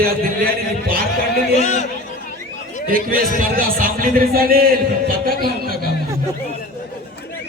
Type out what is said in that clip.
आज दिल्ली आणि ती पार पाडलेली आहे. एक वेळ स्पर्धा संपली तरी चालेल, पण पताका होता का?